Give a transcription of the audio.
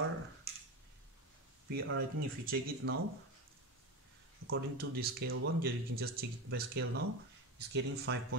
PR, I think if you check it now, according to the scale one, you can just check it by scale now, it's getting 5.